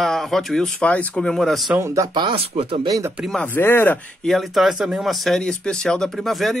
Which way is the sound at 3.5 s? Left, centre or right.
Left.